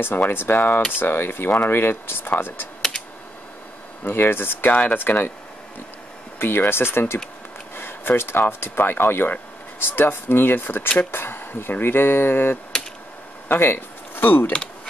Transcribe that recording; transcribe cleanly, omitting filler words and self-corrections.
And what it's about, so if you want to read it, just pause it. And here's this guy that's gonna be your assistant to first off to buy all your stuff needed for the trip. You can read it. Okay, food.